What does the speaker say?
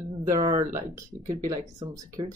There are like, it could be like some security